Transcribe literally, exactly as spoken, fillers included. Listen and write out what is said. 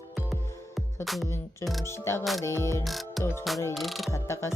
저도 좀 쉬다가 내일 또 절에 일찍 갔다가.